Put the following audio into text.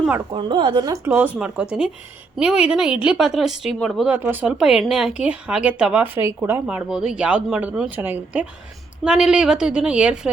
ಮಾಡಿಕೊಂಡು ಅದನ್ನು ಕ್ಲೋಸ್ ಮಾಡ್ಕೋತೀನಿ. ನೀವು ಇದನ್ನು ಇಡ್ಲಿ ಪಾತ್ರೆಯಲ್ಲಿ ಸ್ಟೀಮ್ ಮಾಡ್ಬೋದು ಅಥವಾ ಸ್ವಲ್ಪ ಎಣ್ಣೆ ಹಾಕಿ ಹಾಗೆ ತವಾ ಫ್ರೈ ಕೂಡ ಮಾಡ್ಬೋದು. ಯಾವ್ದು ಮಾಡಿದ್ರೂ ಚೆನ್ನಾಗಿರುತ್ತೆ. ನಾನಿಲ್ಲಿ ಇವತ್ತು ಇದನ್ನು ಏರ್ ಫ್ರೈ.